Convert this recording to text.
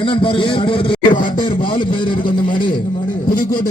Airport பட்டேர் Balu பேர் இருக்க மாடு புதுக்கோட்டை.